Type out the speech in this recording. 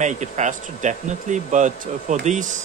Make it faster, definitely, but for this